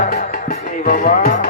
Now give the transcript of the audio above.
এই বাবা।